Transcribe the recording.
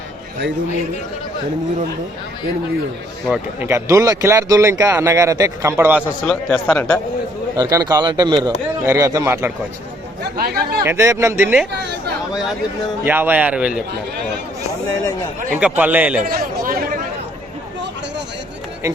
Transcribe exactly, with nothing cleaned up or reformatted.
ఐదు మూడు ఎనిమిది రెండు ఎనిమిది ఏడు. ఓకే, ఇంకా దూళ్ళ కిలారి దూళ్ళు ఇంకా అన్నగారు అయితే కంపడ వాసస్సులు తెస్తారంట. ఎవరికైనా కావాలంటే మీరు నేరుగా అయితే మాట్లాడుకోవచ్చు. ఎంత చెప్పినాం దీన్ని? యాభై ఆరు చెప్పినాను. యాభై ఆరు వేలు చెప్పినారు. ఓకే. ఇంకా పళ్ళు వేయలేదు.